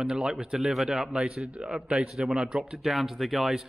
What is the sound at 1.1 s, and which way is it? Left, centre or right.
A man's voice, centre.